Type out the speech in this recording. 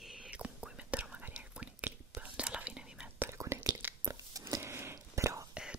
E comunque metterò magari alcune clip, cioè alla fine vi metto alcune clip, però.